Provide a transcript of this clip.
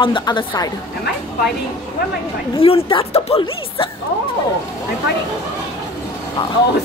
On the other side. Am I fighting? Who am I fighting? You, that's the police. Oh, I'm fighting. Oh.